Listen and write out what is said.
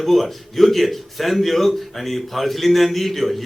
Bu var. Diyor ki sen diyor hani partilinden değil diyor.